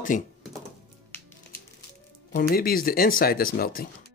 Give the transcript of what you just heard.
Or maybe it's the inside that's melting.